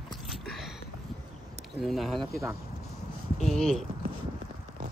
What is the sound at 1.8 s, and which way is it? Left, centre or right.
Speech, centre.